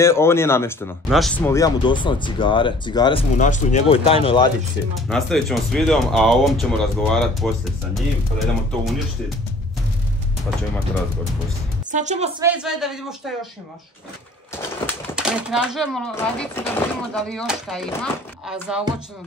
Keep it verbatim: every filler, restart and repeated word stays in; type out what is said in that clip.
E, ovo nije namješteno. Našli smo Lijamu doslovno cigare. Cigare smo mu našli u njegovoj tajnoj ladici. Nastavit ćemo s videom, a o ovom ćemo razgovarat poslije sa njim. Pa da idemo to uništiti. Pa ćemo imati razgovor poslije. Sad ćemo sve izvaditi da vidimo šta još imaš. Pretražujemo ladicu da vidimo da li još šta ima, a za ovo ćemo.